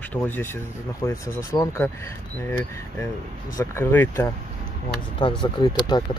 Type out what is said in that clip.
Что вот здесь находится заслонка, закрыта, вот так закрыта, так.